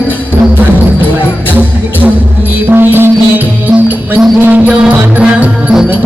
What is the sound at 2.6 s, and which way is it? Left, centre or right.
Music, right.